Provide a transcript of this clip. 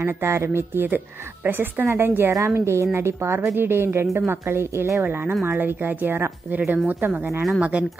താരം എത്തിയത്. പ്രശസ്ത നടൻ ജയറാമിന്റെയും നടി പാർവതിയുടെയും രണ്ടു മക്കളിൽ ഇളയവളാണ് മാളവിക ജയറാം. ഇവരുടെ മൂത്ത മകനാണ് മകൻ.